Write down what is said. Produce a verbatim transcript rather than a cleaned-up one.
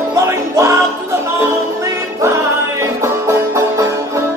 Blowing wild through the lonely pine.